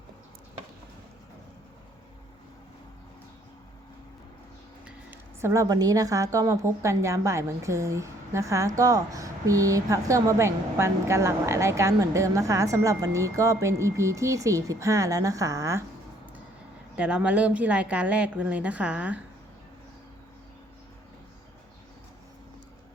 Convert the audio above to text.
สำหรับวันนี้นะคะก็มาพบกันยามบ่ายเหมือนเคยนะคะ ก็มีพระเครื่องมาแบ่งปันกันหลากหลายรายการเหมือนเดิมนะคะสำหรับวันนี้ก็เป็น EP ที่ 45 แล้วนะคะ เดี๋ยวเรามาเริ่มที่รายการแรกกันเลยนะคะ